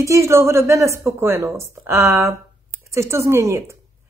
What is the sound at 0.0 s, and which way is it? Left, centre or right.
Speech, right.